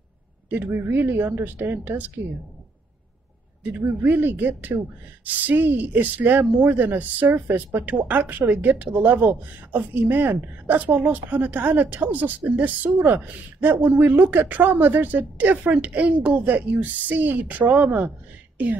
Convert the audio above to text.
Did we really understand Tazkiya? Did we really get to see Islam more than a surface, but to actually get to the level of Iman? That's why Allah subhanahu wa ta'ala tells us in this surah that when we look at trauma, there's a different angle that you see trauma in.